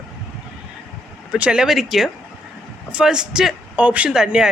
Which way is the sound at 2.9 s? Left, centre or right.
Centre.